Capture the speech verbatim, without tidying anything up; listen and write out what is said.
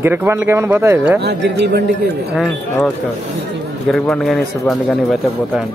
గిరక బండ్లకి ఏమైనా పోతాయి ఇవి? గిరికల బండికి. ఓకే ఓకే, గిరక బండి కానీ ఇసుక బండి కానీ ఇవైతే పోతాయండి.